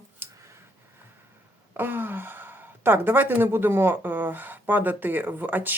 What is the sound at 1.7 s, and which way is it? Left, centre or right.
Speech, right.